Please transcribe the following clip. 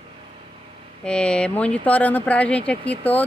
Monitorando pra gente aqui todo.